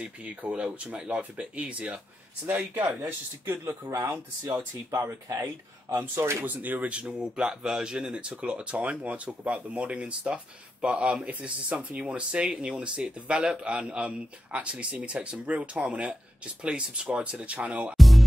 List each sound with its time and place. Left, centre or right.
0.0 s speech: right
2.4 s speech: right
3.1 s speech: right
6.4 s speech: right
17.9 s music: centre